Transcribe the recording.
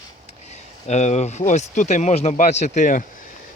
Ось тут можна бачити.